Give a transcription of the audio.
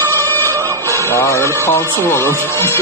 Aa, belə palçıq olur.